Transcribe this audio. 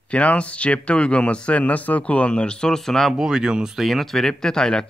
Finans Cepte uygulaması nasıl kullanılır sorusuna bu videomuzda yanıt verip detaylı.